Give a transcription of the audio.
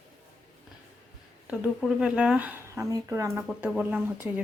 তো দুপুরবেলা আমি একটু রান্না করতে বললাম হচ্ছে যে।